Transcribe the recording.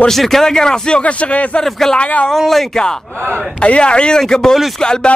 War shirkado ganacsi oo ka shaqeeya sarrifka lacagaha onlaynka ah ayaa ciidanka booliisku.